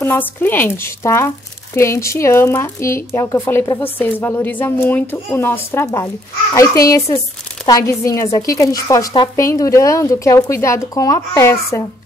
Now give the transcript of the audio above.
Pro nosso cliente, tá? O cliente ama e é o que eu falei pra vocês, valoriza muito o nosso trabalho. Aí tem essas tagzinhas aqui que a gente pode estar pendurando, que é o cuidado com a peça.